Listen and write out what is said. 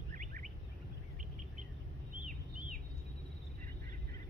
(no speech)